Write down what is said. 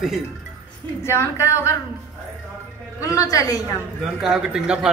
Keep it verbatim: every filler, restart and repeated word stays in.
जवन का ओकर कुल न चले हम। जौन का के टिंगा।